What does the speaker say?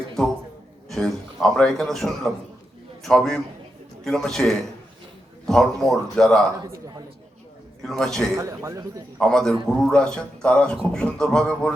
তো সে আমরা এখানে শুনলাম সবই কিরম হচ্ছে ধর্মর যারা কিরম হচ্ছে আমাদের গুরুরা আছেন, তারা খুব সুন্দরভাবে।